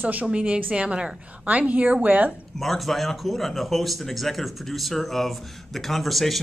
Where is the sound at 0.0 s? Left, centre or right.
Right.